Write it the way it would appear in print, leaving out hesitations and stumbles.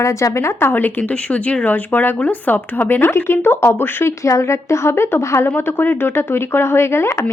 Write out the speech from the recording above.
যাবে না, তাহলে কিন্তু সুজির রসবড়াগুলো সফট হবে না। কিন্তু অবশ্যই খেয়াল রাখতে হবে। তো ভালো মতো করে ডোটা তৈরি করা হয়ে গেলে আমি